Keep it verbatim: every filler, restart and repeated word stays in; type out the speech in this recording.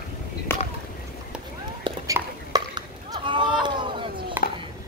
Oh, that's a shame.